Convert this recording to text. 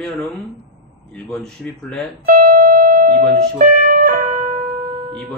3연음 1번 주 12플랫, 2번 주 15, 2번.